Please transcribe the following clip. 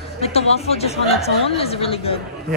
Like the waffle just on its own is really good.